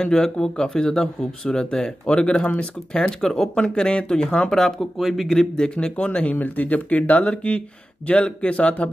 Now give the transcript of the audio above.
जो है वो काफ़ी ज़्यादा खूबसूरत है। और अगर हम इसको खींच कर ओपन करें तो यहाँ पर आपको कोई भी ग्रिप देखने को नहीं मिलती, जबकि डॉलर की जेल के साथ आप।